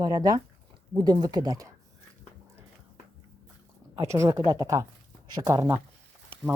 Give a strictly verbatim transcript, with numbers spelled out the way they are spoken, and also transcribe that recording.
Ряда будемо викидати. А чого ж викидати, така шикарна?